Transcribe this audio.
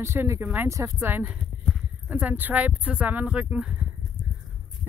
Schöne Gemeinschaft sein, unseren Tribe zusammenrücken.